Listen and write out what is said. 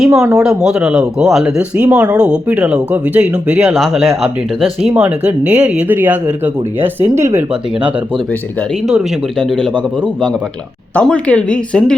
சீமானோட மோதுற அளவுக்கோ அல்லது சீமானோட ஒப்பிடுற அளவுக்கோ விஜய் இன்னும் பெரிய ஆள் ஆகலை அப்படின்றத சீமானுக்கு நேர் எதிரியாக இருக்கக்கூடிய செந்தில்வேல் பார்த்தீங்கன்னா தற்போது பேசியிருக்காரு. இந்த ஒரு விஷயம் குறித்து அந்த வீடியோல பார்க்க போறோம், வாங்க பார்க்கலாம். தமிழ் கேள்வி செந்தில்.